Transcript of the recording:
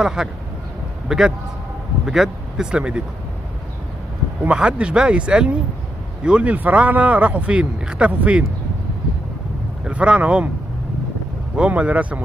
ولا حاجة، بجد بجد تسلم أيديكم. ومحدش بقى يسألني يقول لي الفراعنة راحوا فين، اختفوا فين. الفراعنة هم وهم اللي رسموا.